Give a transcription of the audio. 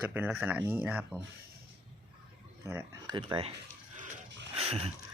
จะเป็นลักษณะนี้นะครับผม นี่แหละขึ้นไป